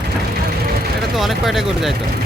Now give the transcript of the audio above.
এটা তো অনেক কয়টা গরু যায় তো।